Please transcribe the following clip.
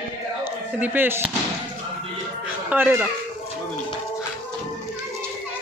Dipesh, अरे रा।